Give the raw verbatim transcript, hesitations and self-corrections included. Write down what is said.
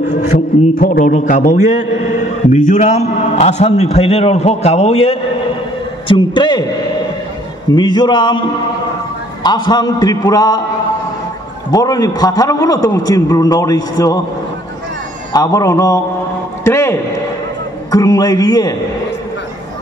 Thok ro kabaye Mizoram Assam ni phaine ro pho kabaye chungtre Mizoram Assam Tripura boroni phatharo gulo tong chin Bru North East aborono tre krunglai riye.